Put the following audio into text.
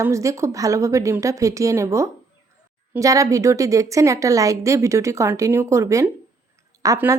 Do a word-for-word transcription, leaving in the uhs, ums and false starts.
চামচ দিয়ে খুব ভালোভাবে ডিমটা ফেটিয়ে নেব। যারা ভিডিওটি দেখছেন একটা লাইক দিয়ে ভিডিওটি কন্টিনিউ করবেন। আপনাদের।